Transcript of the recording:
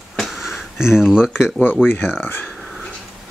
And look at what we have.